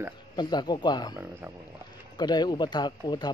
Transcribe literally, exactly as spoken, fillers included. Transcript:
พรรษากว่า มันไม่ทราบว่า ๆก็ได้อุปถัมภ์อุปถัมภ์